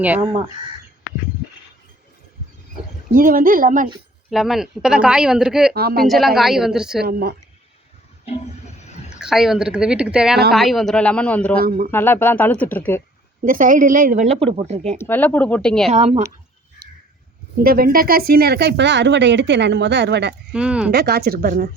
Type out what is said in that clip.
ஆமாம், இது வந்து லெமன். லெமன் இப்பதான் காய் வந்திருக்கு. பிஞ்செல்லாம் காய் வந்துருச்சு. ஆமாம், காய் வந்திருக்குது. வீட்டுக்கு தேவையான காய் வந்துடும், லெமன் வந்துடும். நல்லா இப்பதான் தழுத்துட்டு இருக்கு. இந்த சைடுல இது வெள்ளைப்பூடு போட்டிருக்கேன். வெள்ளைப்பூடு போட்டீங்க. ஆமாம். இந்த வெண்டைக்காய் சீனரக்காய் இப்போதான் அறுவடை எடுத்தேன் நான். மொதல் அறுவடை. இந்த காய்ச்சிருக்கு பாருங்க.